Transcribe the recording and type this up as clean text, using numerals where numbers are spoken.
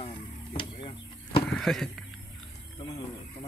Diarrea. Toma.